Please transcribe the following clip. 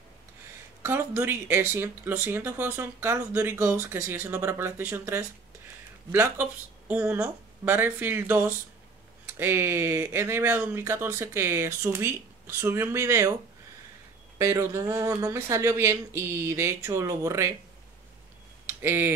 Call of Duty, los siguientes juegos son Call of Duty Ghosts, que sigue siendo para PlayStation 3, Black Ops 1, Battlefield 2, NBA 2014, que subí un video, pero no me salió bien y de hecho lo borré.